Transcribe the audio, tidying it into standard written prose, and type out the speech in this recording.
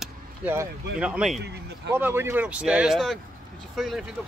Yeah. You know what I mean? What about when you went upstairs, though? Did you feel anything?